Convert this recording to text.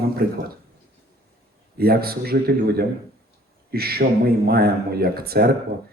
Нам приклад, як служити людям і що ми маємо як церква.